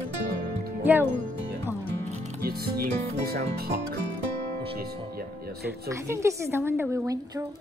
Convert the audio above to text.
Tomorrow. Yeah. Oh. It's in Fushan Park. Yeah. So I think this is the one that we went through.